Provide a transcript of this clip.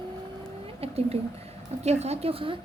ดึงดึงเอาเกี่ยวขาเกี่ยวขา